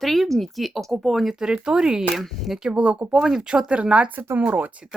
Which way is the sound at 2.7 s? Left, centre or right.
Right.